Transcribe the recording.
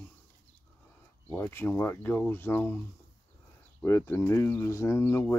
Watching what goes on with the news and the weather.